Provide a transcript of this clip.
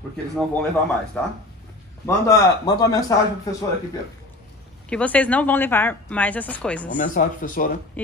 Porque eles não vão levar mais, tá? Manda uma mensagem pra professora aqui, Pedro. Que vocês não vão levar mais essas coisas. Uma mensagem, professora.